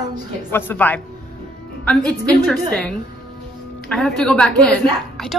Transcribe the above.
What's the vibe? It's interesting. I have to go back in. I don't.